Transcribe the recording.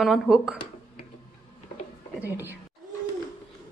One hook ready.